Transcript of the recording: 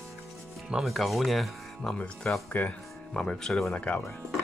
Mamy kawunię, mamy wytrawkę, mamy przerwę na kawę.